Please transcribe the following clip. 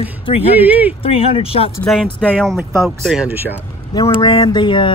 300 shot today and today only, folks. 300 shot. Then we ran the